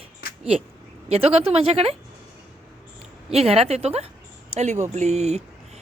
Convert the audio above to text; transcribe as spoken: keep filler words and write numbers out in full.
ये, येतो का तू माझ्याकडे? ये, घरात येतो का? अली बापली.